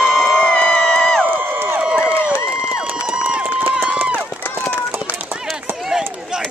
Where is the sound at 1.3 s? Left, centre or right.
Right.